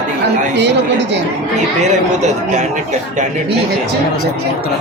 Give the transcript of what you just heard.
పేరు ఒకటి చేయండి. ఈ పేరు అయిపోతుంది, candidate. BH.